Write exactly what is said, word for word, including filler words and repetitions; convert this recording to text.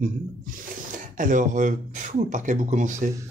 Mhm. Alors, euh, pfou, par quel bout commencer?